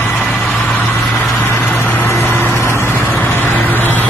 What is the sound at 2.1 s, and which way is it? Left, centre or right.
Vehicle, left.